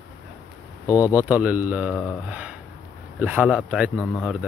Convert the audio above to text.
هو بطل الحلقة بتاعتنا النهاردة.